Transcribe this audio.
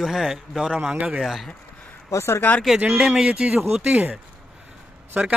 जो है ब्यौरा मांगा गया है और सरकार के एजेंडे में ये चीज़ होती है। सरकार।